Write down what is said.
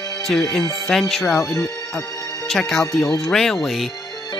to venture out and check out the old railway.